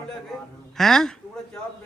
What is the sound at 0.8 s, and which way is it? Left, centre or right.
Speech, centre.